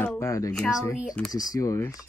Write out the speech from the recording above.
Not bad, I guess. Eh? So this is yours.